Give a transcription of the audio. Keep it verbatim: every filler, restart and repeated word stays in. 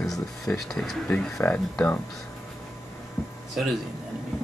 Because the fish takes big fat dumps. So does the anemone.